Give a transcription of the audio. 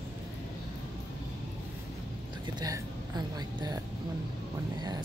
Look at that. I like that one when it has.